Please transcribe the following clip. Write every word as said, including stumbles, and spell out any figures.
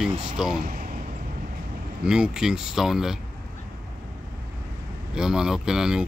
Kingston. New Kingston there. Yeah man, up in a New